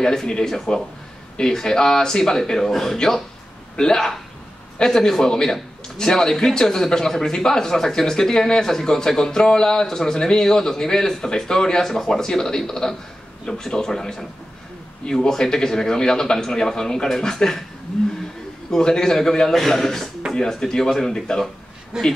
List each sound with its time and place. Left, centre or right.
0.0 s a man's voice: centre
11.8 s a man's voice: centre
18.7 s a man's voice: centre
19.5 s a man's voice: centre
21.9 s speech: centre